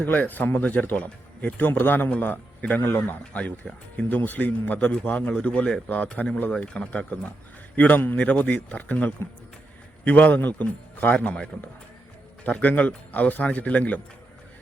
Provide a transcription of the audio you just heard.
കളെ സംബന്ധിച്ചിടത്തോളം ഏറ്റവും പ്രധാനമുള്ള ഇടങ്ങളിലൊന്നാണ് അയോധ്യ. ഹിന്ദു മുസ്ലിം മതവിഭാഗങ്ങൾ ഒരുപോലെ പ്രാധാന്യമുള്ളതായി കണക്കാക്കുന്ന ഇവിടം നിരവധി തർക്കങ്ങൾക്കും വിവാദങ്ങൾക്കും കാരണമായിട്ടുണ്ട്. തർക്കങ്ങൾ അവസാനിച്ചിട്ടില്ലെങ്കിലും.